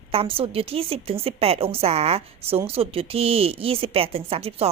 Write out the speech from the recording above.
ต่ำสุดอยู่ที่ 10-18 องศา สูงสุดอยู่ที่ 28-32